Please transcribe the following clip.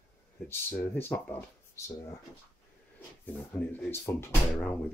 It's not bad. So, you know, and it's fun to play around with.